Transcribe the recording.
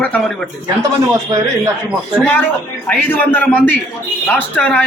కూడా కలవనివ్వట్లేదు. ఎంతమంది మోసపోయారు? ఎన్ని లక్షలు మోసపోయారు? సుమారు 500 మంది రాష్ట్ర.